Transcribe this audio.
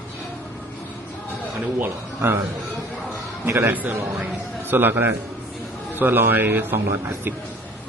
เอาเนื้อวัวเหรอ เออ นี่ก็ได้ เซอร์ลอย ส่วนลอยก็ได้ ส่วนลอย280